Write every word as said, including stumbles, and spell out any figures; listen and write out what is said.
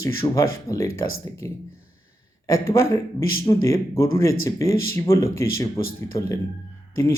শ্রী সুভাষ পালের কাছ থেকে। একবার বিষ্ণুদেব গরুড়ে চেপে শিবলোকে এসে উপস্থিত হলেন। তিনি।